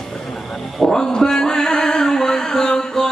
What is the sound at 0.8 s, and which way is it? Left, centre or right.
Music, centre.